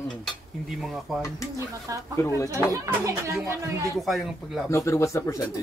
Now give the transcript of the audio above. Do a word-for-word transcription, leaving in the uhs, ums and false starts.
Hindi mga kwan. Hindi matapang. Pero like, Yung, yung, hindi ko kayang paglaban. No, pero what's the percentage?